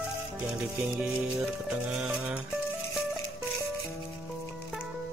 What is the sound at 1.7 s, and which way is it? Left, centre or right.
Speech, centre.